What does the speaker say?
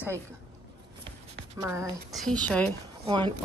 Take my t-shirt on.